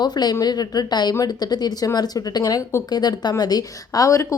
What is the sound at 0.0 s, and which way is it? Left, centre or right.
A woman's voice, left.